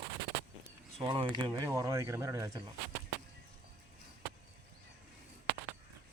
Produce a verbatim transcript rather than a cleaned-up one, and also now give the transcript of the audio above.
சோளம் வைக்கிற மாதிரி உரம் வைக்கிற மாதிரி அப்படியே வச்சிடலாம்.